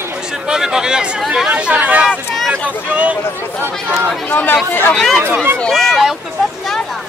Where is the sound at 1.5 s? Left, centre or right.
Right.